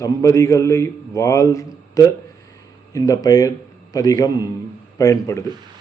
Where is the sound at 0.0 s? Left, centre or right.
Centre.